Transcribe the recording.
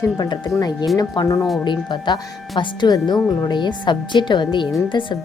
பண்ணுறதுக்கு நான் என்ன பண்ணணும் அப்படின்னு பார்த்தா, ஃபஸ்ட்டு வந்து உங்களுடைய சப்ஜெக்டை வந்து எந்த